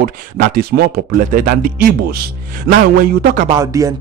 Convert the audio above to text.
That is more populated than the Igbos. Now, when you talk about the